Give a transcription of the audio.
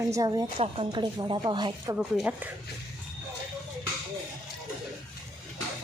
जाऊयात काकांकडे, वडापाव आहेत का बघूयात.